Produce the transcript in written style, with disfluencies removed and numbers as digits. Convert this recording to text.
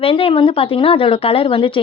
வெந்தயம் வந்து பார்த்திங்கன்னா அதோட கலர் வந்து